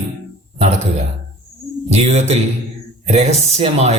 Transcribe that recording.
നടക്കുക. ജീവിതത്തിൽ രഹസ്യമായ.